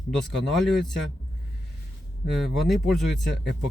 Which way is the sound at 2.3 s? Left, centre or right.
Centre.